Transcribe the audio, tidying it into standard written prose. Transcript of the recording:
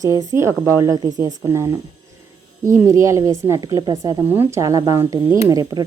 చేసి ఒక బౌల్లోకి తీసేసుకున్నాను. ఈ మిరియాలు వేసిన అటుకుల ప్రసాదము చాలా బాగుంటుంది. మీరు ఎప్పుడు.